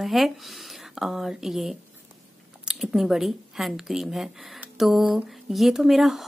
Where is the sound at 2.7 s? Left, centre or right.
Centre.